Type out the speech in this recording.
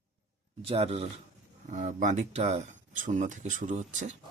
যার বাঁদিকটা শূন্য থেকে শুরু হচ্ছে।